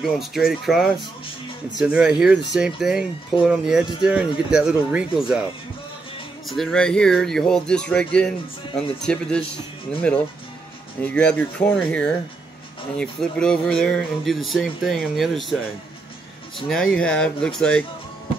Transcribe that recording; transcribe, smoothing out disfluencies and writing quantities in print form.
Going straight across. And so right here, the same thing, pull it on the edges there, and you get that little wrinkles out. So then right here, you hold this right in on the tip of this in the middle, and you grab your corner here, and you flip it over there and do the same thing on the other side. So now you have, looks like